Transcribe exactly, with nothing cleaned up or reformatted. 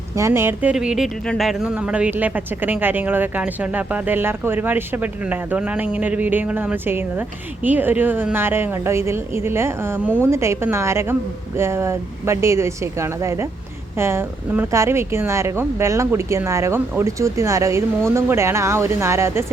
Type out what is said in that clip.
ഞാൻ നേരത്തെ ഒരു വീഡിയോ ഇട്ടിട്ടുണ്ടായിരുന്നു നമ്മുടെ വീട്ടിലെ പച്ചക്കറിയും കാര്യങ്ങളൊക്കെ കാണിച്ചുകൊണ്ട്. അപ്പോൾ അതെല്ലാവർക്കും ഒരുപാട് ഇഷ്ടപ്പെട്ടിട്ടുണ്ടായി. അതുകൊണ്ടാണ് ഇങ്ങനെ ഒരു വീഡിയോയും കൂടെ നമ്മൾ ചെയ്യുന്നത്. ഈ ഒരു നാരകം കണ്ടോ, ഇതിൽ ഇതിൽ മൂന്ന് ടൈപ്പ് നാരകം ബഡ് ചെയ്ത് വെച്ചേക്കുകയാണ്. അതായത് നമ്മൾ കറി വയ്ക്കുന്ന നാരകം, വെള്ളം കുടിക്കുന്ന നാരകം, ഒടിച്ചൂത്തി നാരകം, ഇത് മൂന്നും കൂടെയാണ് ആ ഒരു നാരകത്തെ.